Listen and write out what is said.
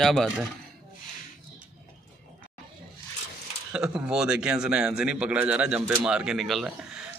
क्या बात है। वो देखें, हसनैन से नहीं पकड़ा जा रहा, जंपे मार के निकल रहा है।